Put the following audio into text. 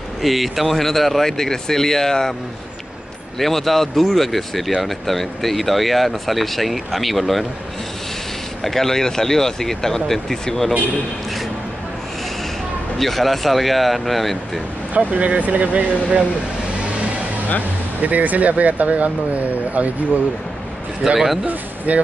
Y estamos en otra raid de Cresselia. Le hemos dado duro a Cresselia, honestamente. Y todavía no sale el Shiny, a mí por lo menos. A Carlos ya le salió, así que está contentísimo el hombre. Y ojalá salga nuevamente. No, pero Cresselia que pega duro. ¿Ah? Este Cresselia está pegándome a mi equipo duro. ¿Te está pegando?